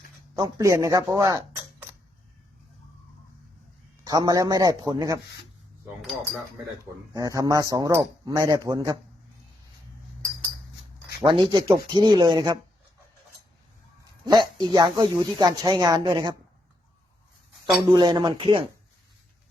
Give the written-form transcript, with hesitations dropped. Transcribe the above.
ต้องเปลี่ยนนะครับ เพราะว่าทำมาแล้วไม่ได้ผลนะครับ สองรอบแล้วไม่ได้ผล ทำมาสองรอบไม่ได้ผลครับ วันนี้จะจบที่นี่เลยนะครับ และอีกอย่างก็อยู่ที่การใช้งานด้วยนะครับ ต้องดูแลน้ำมันเครื่อง